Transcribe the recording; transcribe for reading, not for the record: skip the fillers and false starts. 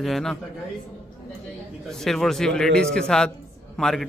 जो है ना सिर्फ और सिर्फ लेडीज़ के साथ मार्केट।